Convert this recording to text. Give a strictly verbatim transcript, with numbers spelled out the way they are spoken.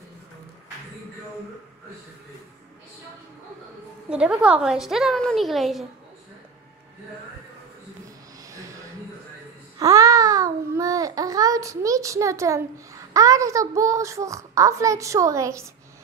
Dit heb ik wel gelezen. Dit heb ik nog niet gelezen. Haal me eruit, niets nutten. Aardig dat Boris voor afleid zorgt.